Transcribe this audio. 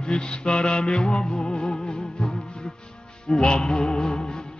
Estará meu amor, o amor.